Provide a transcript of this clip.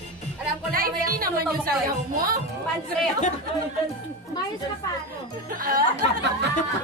Alam ko na Lively naman yung sayaw mo. Pansit. Umayos ka pa.